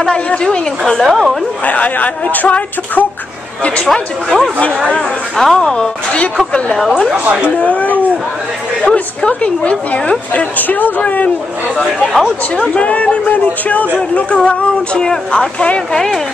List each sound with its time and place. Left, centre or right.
0.0 s speech: centre
1.0 s a woman's voice: centre
1.7 s a sound: left
3.8 s speech: centre
7.2 s speech: right
7.5 s a woman's voice: left
12.7 s a woman's voice: left